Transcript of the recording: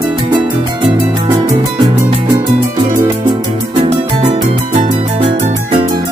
(no speech)